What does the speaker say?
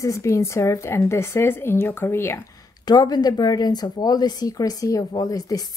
Is being served, and this is in your career. Dropping the burdens of all the secrecy, of all this.